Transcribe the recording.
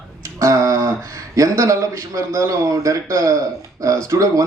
எந்த நல்ல விஷயமா இருந்தாலும் டைரெக்டாக ஸ்டுடியோக்கு வந்து.